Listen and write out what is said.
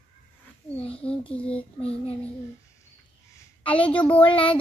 नहीं जी, एक महीना नहीं। अरे जो बोल रहे हैं।